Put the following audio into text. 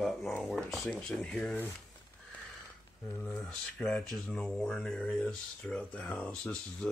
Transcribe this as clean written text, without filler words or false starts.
About now where it sinks in here, and the scratches in the worn areas throughout the house. This is the